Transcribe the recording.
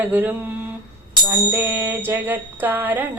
గురుం వందే జగత్కారణం.